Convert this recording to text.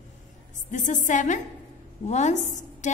This is 7. Ones,